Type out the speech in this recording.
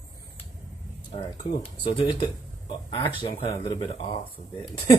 All right, cool. So actually, I'm kind of a little bit off of it.